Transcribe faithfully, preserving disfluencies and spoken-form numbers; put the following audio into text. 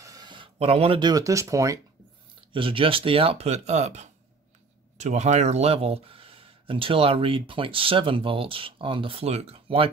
What I want to do at this point is adjust the output up to a higher level until I read point seven volts on the Fluke. Why